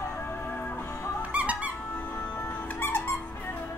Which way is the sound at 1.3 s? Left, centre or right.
Centre.